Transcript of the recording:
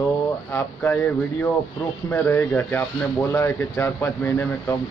तो आपका ये वीडियो प्रूफ में रहेगा कि आपने बोला है कि 4-5 महीने में कम।